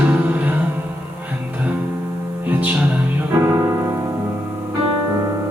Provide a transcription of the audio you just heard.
사랑한다 했잖아요.